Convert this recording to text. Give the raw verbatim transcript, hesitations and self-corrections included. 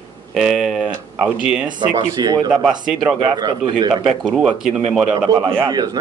É, audiência da que foi da bacia hidrográfica do Rio Itapecuru, aqui no Memorial da Balaiada. Dias, né?